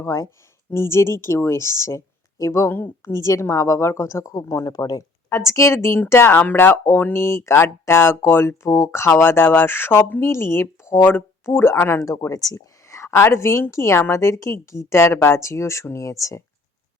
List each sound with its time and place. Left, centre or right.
0.0 s a woman's voice: left
2.6 s speech: left
3.1 s a woman's voice: left
4.7 s speech: left
5.3 s a woman's voice: left
12.0 s a woman's voice: left
12.9 s a woman's voice: left